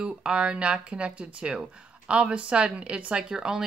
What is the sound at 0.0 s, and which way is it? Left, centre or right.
Speech, centre.